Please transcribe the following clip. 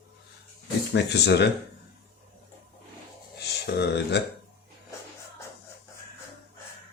Bitmek üzere. Şöyle.